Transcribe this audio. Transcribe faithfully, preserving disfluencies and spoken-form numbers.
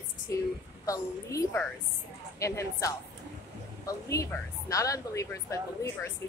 To believers in himself. Believers, not unbelievers, but believers who